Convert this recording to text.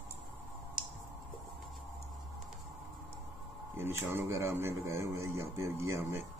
ये निशान वगैरह हमने लगाए हुए हैं यहाँ पे। ये हमें